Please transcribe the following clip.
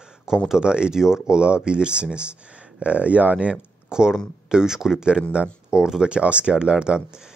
Komuta da ediyor olabilirsiniz. Yani Khorne dövüş kulüplerinden, ordudaki askerlerden.